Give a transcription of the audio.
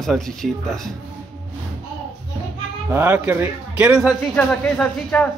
Salchichitas. Ah, qué rico. ¿Quieren salchichas? Aquí hay salchichas.